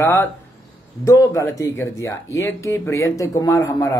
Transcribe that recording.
दो गलती कर दिया। एक ही प्रियंत कुमार हमारा।